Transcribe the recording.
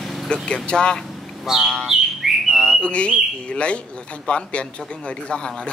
Được kiểm tra và ưng ý thì lấy rồi thanh toán tiền cho cái người đi giao hàng là được.